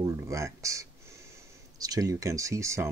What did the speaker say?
Wax. Still you can see some.